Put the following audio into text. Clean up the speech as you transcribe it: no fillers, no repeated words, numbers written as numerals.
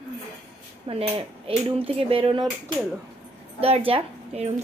মানে এই রুম থেকে বেরোনোর কি হলো দরজা, এই রুম।